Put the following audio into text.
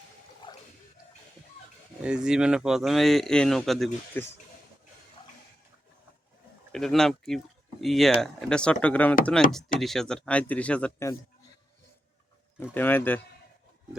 এই জীবনে প্রথমে এই নৌকা দিয়ে ঘুরতেছি। এটার নাম কি ইয়া, এটা চট্টগ্রামের তো না, 30,000, 35,000 টাকা। এটা।